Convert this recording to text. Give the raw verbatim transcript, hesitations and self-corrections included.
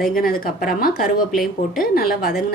வதங்கினதுக்கு அப்புறமா கருவேப்பிலையும் போட்டு நல்லா வதங்கின.